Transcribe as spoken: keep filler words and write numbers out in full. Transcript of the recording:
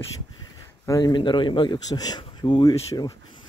하나님의 나라가 임하게 역사하시고 주 예수 이름으로.